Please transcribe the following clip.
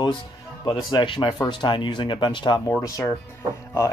But this is actually my first time using a benchtop mortiser.